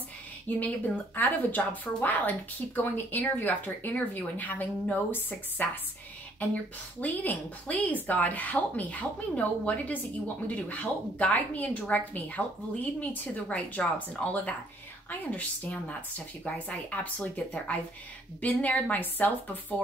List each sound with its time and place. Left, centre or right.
0.6 s a woman's voice: left